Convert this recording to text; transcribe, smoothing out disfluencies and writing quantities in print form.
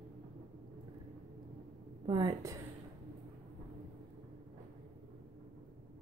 But